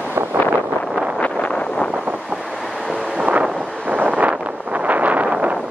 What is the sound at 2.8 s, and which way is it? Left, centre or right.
Wind noise, centre.